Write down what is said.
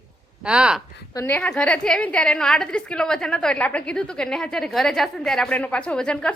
હા, તો નેહા ઘરેથી આવી ને ત્યારે એનો 38 કિલો વજન હતો, એટલે આપણે કીધું હતું કે નેહા જ્યારે ઘરે જશે ને ત્યારે આપણે એનો પાછો વજન કરશું.